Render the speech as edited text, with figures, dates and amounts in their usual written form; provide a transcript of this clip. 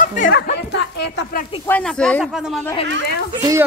Esta practicó en la casa cuando mandó ese video. Sí, yo.